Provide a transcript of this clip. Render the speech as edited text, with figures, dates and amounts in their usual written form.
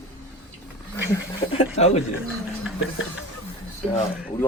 짜그지? 야, 우리.